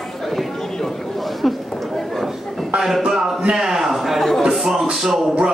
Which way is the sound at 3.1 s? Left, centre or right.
Centre.